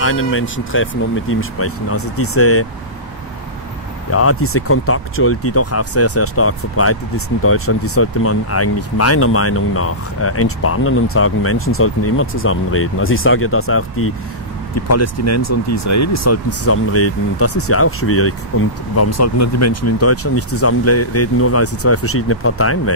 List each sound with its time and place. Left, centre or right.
0.0 s speech: left
4.1 s speech: left